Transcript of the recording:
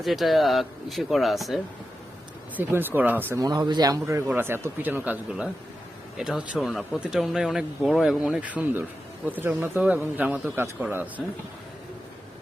যেটা ইসে করা আছে, সিকোয়েন্স করা আছে, মনে হবে যে এমব্রয়ডারি করা আছে, এত পিটানো কাজগুলা। এটা হচ্ছে ওড়না। প্রতিটা ওড়নাই অনেক বড় এবং অনেক সুন্দর। প্রতিটা ওড়নাতেও এবং জামাতেও কাজ করা আছে।